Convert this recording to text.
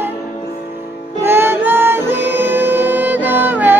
Let my leader.